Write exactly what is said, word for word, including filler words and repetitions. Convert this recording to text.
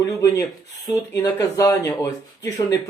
Улюблені, суд і наказання, ось ті, що не.